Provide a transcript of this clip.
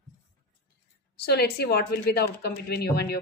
So let's see what will be the outcome between you and your